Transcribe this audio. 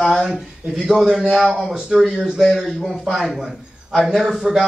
Island. If you go there now, almost 30 years later, you won't find one. I've never forgotten.